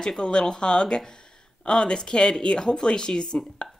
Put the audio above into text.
Magical little hug. Oh, this kid, hopefully she's